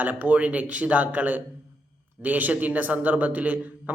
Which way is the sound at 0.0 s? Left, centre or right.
Right.